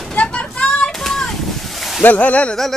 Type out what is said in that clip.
Dale, dale, dale, dale.